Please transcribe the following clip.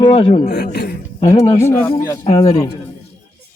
আসুন আসুন আসুন আসুন তাড়াতাড়ি।